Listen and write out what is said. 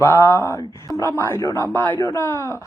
ভাই, আমরা মাইরো না, মাইরো না।